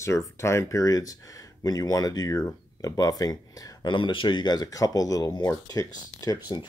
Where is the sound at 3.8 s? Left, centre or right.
Left.